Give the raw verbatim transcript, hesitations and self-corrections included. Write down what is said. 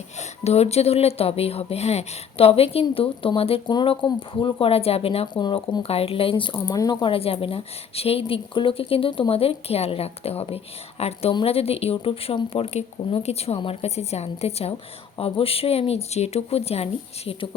ধৈর্য ধরলে তবেই হবে। হ্যাঁ, তবে কিন্তু তোমাদের কোনো রকম ভুল করা যাবে না, কোনো রকম গাইডলাইন্স অমান্য করা যাবে না, সেই দিকগুলোকে কিন্তু তোমাদের খেয়াল রাখতে হবে। আর তোমরা যদি ইউটিউব সম্পর্কে কোনো কিছু আমার কাছে জানতে চাও, অবশ্যই আমি যেটুকু জানি সেটুকু।